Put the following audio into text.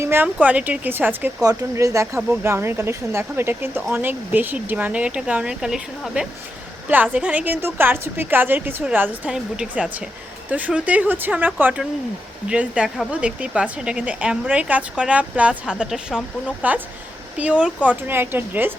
Premium কোয়ালিটির কিছু আজকে কটন ড্রেস দেখাবো, গাউনের কালেকশন দেখাবো। এটা কিন্তু অনেক বেশি ডিমান্ডের একটা গাউনের কালেকশন হবে। প্লাস এখানে কিন্তু কারচুপি কাজের কিছু রাজস্থানি বুটিক্স আছে। তো শুরুতেই হচ্ছে আমরা কটন ড্রেস দেখাবো। দেখতেই পাচ্ছেন এটা কিন্তু এমব্রয়ডারি কাজ করা, প্লাস হাতাটা সম্পূর্ণ কাজ, পিওর কটনের একটা ড্রেস।